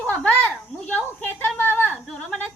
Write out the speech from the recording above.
ખબર હું જઉં ખેતરમાં હવે ઢોરો મને.